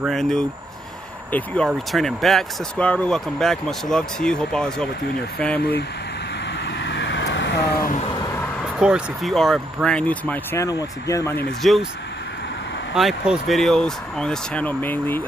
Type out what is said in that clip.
Brand new. If you are returning back subscriber, welcome back. Much love to you. Hope all is well with you and your family. Of course, if you are brand new to my channel, once again, my name is Juice. I post videos on this channel mainly.